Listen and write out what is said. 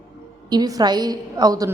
ఇవి ఫ్రై అవుతున్న.